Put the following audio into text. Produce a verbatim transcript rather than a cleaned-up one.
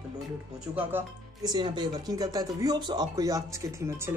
Loaded हो चुका का इसे यहाँ पे वर्किंग करता है। तो we hope so आपको ये आज के थीम अच्छे।